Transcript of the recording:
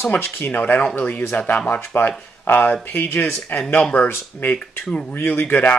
So much Keynote, I don't really use that that much, but Pages and Numbers make two really good apps.